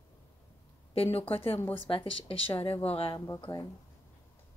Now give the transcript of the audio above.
به نکات مثبتش اشاره واقعا بکنیم.